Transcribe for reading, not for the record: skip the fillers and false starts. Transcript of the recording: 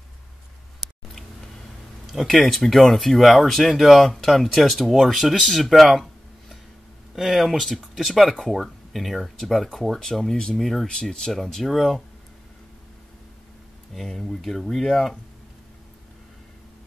Okay, it's been going a few hours, and time to test the water. So this is about, it's about a quart in here. It's about a quart. So I'm going to use the meter. You see it's set on 0, and we get a readout.